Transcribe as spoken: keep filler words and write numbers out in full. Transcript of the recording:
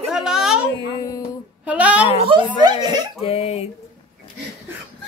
Hello? You. Hello? Happy birthday.